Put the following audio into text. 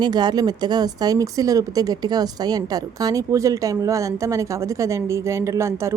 గారెలు మెత్తగా వస్తాయి, మిక్సీలో రుబ్బితే గట్టిగా వస్తాయి అంటారు. కానీ పూజల టైంలో అదంతా మనకి అవ్వదు కదండి. గ్రైండర్లో అంతా.